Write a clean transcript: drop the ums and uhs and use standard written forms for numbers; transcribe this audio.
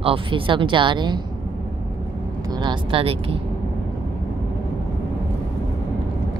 Office हम जा रहे हैं, तो रास्ता देखें।